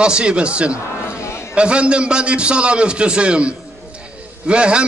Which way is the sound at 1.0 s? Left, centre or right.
Left.